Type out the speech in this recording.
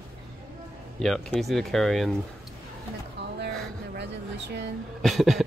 Yeah, can you see the carry and the color, the resolution?